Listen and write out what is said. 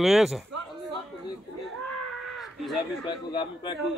Beleza. Se quiser me empresta lugar, me empresta lugar.